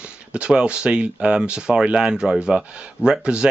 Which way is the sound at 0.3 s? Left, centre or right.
Centre.